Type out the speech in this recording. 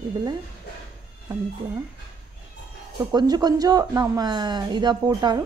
இதில் பண்ணிக்கலாம். ஸோ கொஞ்சம் கொஞ்சம் நம்ம இதாக போட்டாலும்.